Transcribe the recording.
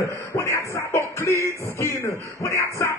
When you talk about clean skin, when you talk